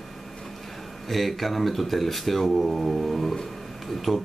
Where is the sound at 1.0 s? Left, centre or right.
Centre.